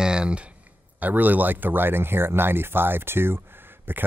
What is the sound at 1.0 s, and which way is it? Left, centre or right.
Speech, right.